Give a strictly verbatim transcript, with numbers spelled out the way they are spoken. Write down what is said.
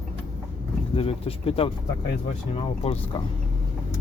Gdyby ktoś pytał, to taka jest właśnie Małopolska.